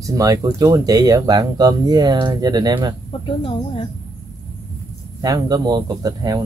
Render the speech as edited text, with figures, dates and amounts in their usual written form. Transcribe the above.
Xin mời cô chú anh chị và các bạn ăn cơm với gia đình em nha. Bắp chuối ngon quá hả? Sáng có mua cục thịt heo.